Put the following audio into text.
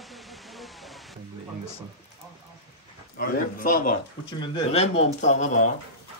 İndisin. Bıçaq var. Bu kimindir? Rainbow bıçağına bax.